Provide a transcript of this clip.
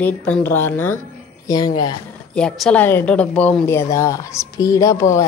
Read பண்ணுறாருன்னா ஏங்க எக்ஸலரேட்டோட போக முடியாதா? ஸ்பீடாக போவார்.